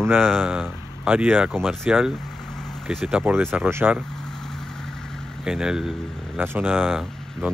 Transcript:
Una área comercial que se está por desarrollar en la zona donde